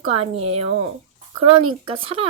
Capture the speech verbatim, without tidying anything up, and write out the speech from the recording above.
거 아니에요. 그러니까 살아.